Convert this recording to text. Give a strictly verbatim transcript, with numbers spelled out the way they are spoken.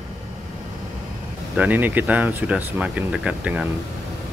Dan ini kita sudah semakin dekat dengan.